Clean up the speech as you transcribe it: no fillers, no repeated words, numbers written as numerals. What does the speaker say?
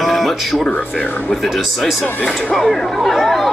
In a much shorter affair with a decisive victory.